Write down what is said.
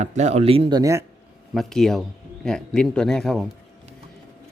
แล้วเอาลิ้นตัวเนี้ย มาเกี่ยวเนี่ยลิ้นตัวเนี้ยครับผม